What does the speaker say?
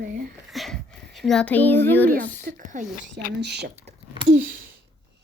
Şimdi Atay'ı Doğru mu izliyoruz. yaptık? Hayır, yanlış yaptık. İh.